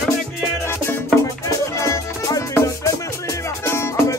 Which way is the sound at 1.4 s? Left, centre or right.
Left.